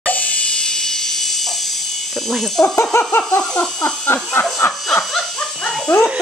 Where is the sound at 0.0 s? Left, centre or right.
Left.